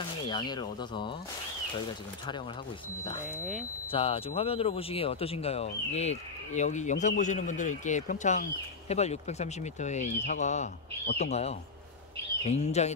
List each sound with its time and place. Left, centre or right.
0.3 s speech: centre
3.9 s speech: left